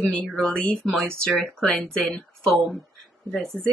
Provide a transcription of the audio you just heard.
Me Relief Moisture Cleansing Foam. This is it.